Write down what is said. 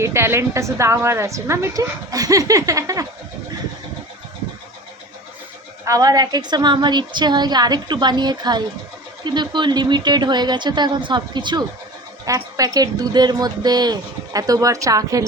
এই ট্যালেন্টটা শুধু আমার আছে না মিঠি? আবার এক এক সময় আমার ইচ্ছে হয় যে আরেকটু বানিয়ে খাই, কিন্তু খুব লিমিটেড হয়ে গেছে তো এখন সব কিছু। এক প্যাকেট দুধের মধ্যে এতবার চা খেলে।